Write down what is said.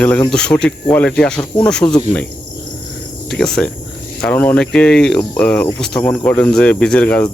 এগুলো কিন্তু সঠিক কোয়ালিটি আসার কোনো সুযোগ নেই, ঠিক আছে? কারণ অনেকেই উপস্থাপন করেন যে বীজের গাছ।